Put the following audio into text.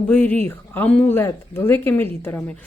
Оберіг, амулет великими літерами.